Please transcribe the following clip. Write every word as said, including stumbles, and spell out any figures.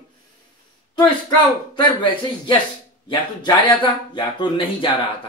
तो इसका उत्तर वैसे यस, या तो जा रहा था या तो नहीं जा रहा था।